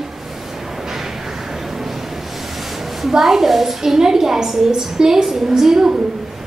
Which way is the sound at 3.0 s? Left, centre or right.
Centre.